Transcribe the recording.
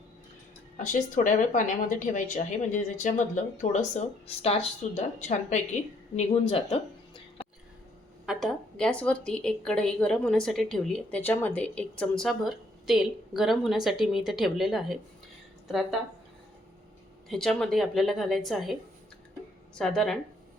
असेच थोड्या वेळ पाण्यामध्ये ठेवायचे आहे, म्हणजे त्याच्यामधलं थोडंसं स्टार्चसुद्धा छानपैकी निघून जातं. आता गॅसवरती एक कढई गरम होण्यासाठी ठेवली, त्याच्यामध्ये एक चमचाभर तेल गरम होण्यासाठी मी इथे ठेवलेलं आहे. तर आता ह्याच्यामध्ये आपल्याला घालायचं आहे साधारण.